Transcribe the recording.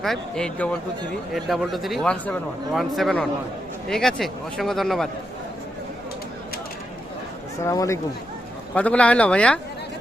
5 8223 8223 171। 171। ঠিক আছে, অসংখ্য ধন্যবাদ। আসসালামু আলাইকুম। কতগুলো হলো ভাইয়া?